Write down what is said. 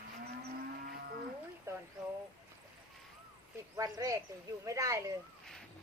อุ้ยตอนเขา10 วันแรกอยู่ไม่ได้เลย